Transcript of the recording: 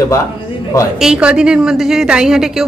দেওয়া হয়। এই কদিনের মধ্যে যদি দাঁইহাটে কেউ